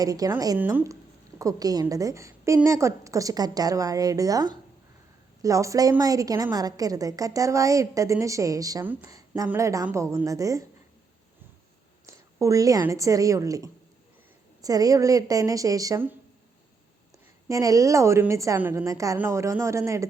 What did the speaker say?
ആയിരിക്കണം എന്നും കുക്ക് ചെയ്യേണ്ടത്. പിന്നെ കുറച്ച് കറ്റാർ വാഴ ഇടുക. ലോ ഫ്ലെയിം ആയിരിക്കണേ, മറക്കരുത്. കറ്റാർ വാഴ ഇട്ടതിന് ശേഷം നമ്മൾ ഇടാൻ പോകുന്നത് ഉള്ളിയാണ്, ചെറിയ ഉള്ളി. ചെറിയ ഉള്ളി ഇട്ടതിന് ശേഷം ഞാൻ എല്ലാം ഒരുമിച്ചാണ് ഇടുന്നത്, കാരണം ഓരോന്നോരോന്ന് എടുത്ത്.